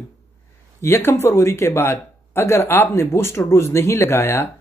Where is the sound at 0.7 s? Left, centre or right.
Left.